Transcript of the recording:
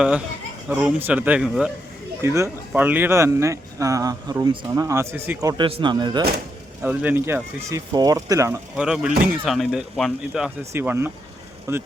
Rooms എടുത്തേക്കുന്നത്. ഇത് പള്ളിയുടെ തന്നെ റൂംസാണ്. RCC quarters എന്നാണ് ഇത്. അതിലെനിക്ക് RCC ഫോർത്തിലാണ്. ഓരോ ബിൽഡിങ്സാണ് ഇത്. 1, ഇത് RCC 1, അത്.